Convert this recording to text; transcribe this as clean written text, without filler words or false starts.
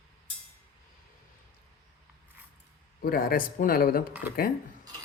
ஒரு அரை ஸ்பூன் அளவு தான் போட்டிருக்கேன்.